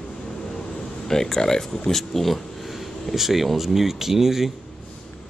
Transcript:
Ai, caralho, ficou com espuma. É isso aí, uns 1015.